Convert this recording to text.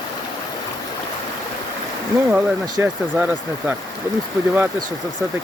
Ну, але, на щастя, зараз не так. Будемо сподіватися, що це все-таки.